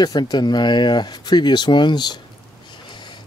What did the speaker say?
Different than my previous ones.